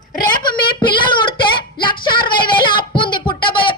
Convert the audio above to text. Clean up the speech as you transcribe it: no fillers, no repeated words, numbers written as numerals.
రేపు మీ పిల్లలు పుడితే 1,60,000 అప్పు ఉంది పుట్టబోయే.